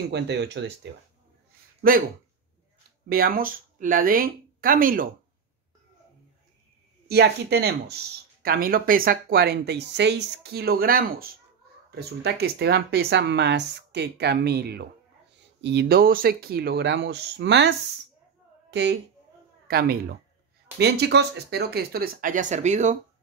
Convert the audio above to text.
58 de Esteban. Luego, veamos la de Camilo. Y aquí tenemos, Camilo pesa 46 kilogramos. Resulta que Esteban pesa más que Camilo. Y 12 kilogramos más que Camilo. Bien, chicos, espero que esto les haya servido.